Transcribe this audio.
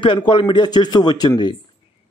అనుకూల మీడియా చేస్తూ వచ్చింది.